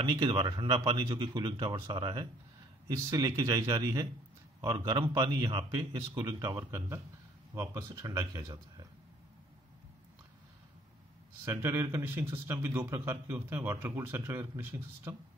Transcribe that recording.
पानी के द्वारा, ठंडा पानी जो कि कूलिंग टावर से आ रहा है, इससे लेके जाई जा रही है और गर्म पानी यहाँ पे इस कूलिंग टावर के अंदर वापस से ठंडा किया जाता है। Central air conditioning system भी दो प्रकार के होते हैं, water cooled central air conditioning system।